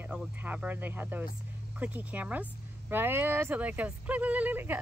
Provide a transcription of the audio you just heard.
Old Tavern, they had those clicky cameras, right? So like those click, click, click, click.